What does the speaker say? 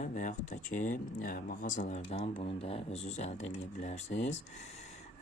Və yaxud da ki, mağazalardan bunu da özünüz əldə edə bilərsiniz.